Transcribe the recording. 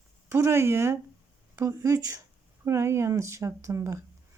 Burayı bu 3, burayı yanlış yaptım bak.